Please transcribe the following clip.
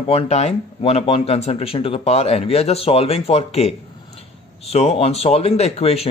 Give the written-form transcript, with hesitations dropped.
Upon time, 1 upon concentration to the power n. We are just solving for K. So on solving the equation,